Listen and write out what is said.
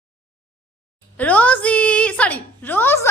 Rosie, sorry, Rosa.